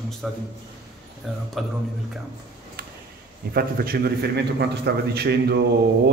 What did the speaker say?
Siamo stati padroni del campo. Infatti, facendo riferimento a quanto stava dicendo.